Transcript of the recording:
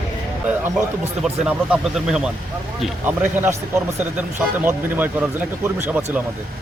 আমরাও তো বুঝতে পারছেন, আমরা তো আপনাদের মেহমান। আমরা এখানে আসছি কর্মচারীদের সাথে মত বিনিময় করার জন্য। একটা কর্মী সভা ছিল আমাদের।